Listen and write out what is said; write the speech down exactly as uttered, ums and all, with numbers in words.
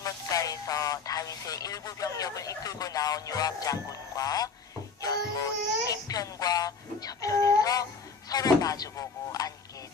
연못가에서 다윗의 일부 병력을 이끌고 나온 요압 장군과 연못 이편과 저편에서 서로 마주보고 앉게.